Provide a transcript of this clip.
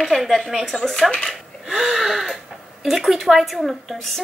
Elde etmeye çalışacağım. Liquid White'ı unuttum. Şimdi.